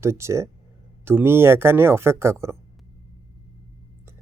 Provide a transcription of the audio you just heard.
হচ্ছে তুমি এখানে অপেক্ষা করো।